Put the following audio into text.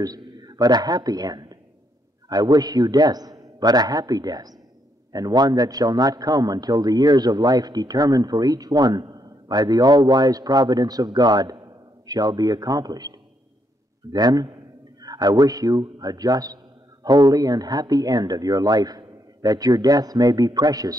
But a happy end. I wish you death, but a happy death, and one that shall not come until the years of life determined for each one by the all-wise providence of God shall be accomplished. Then I wish you a just, holy, and happy end of your life, that your death may be precious.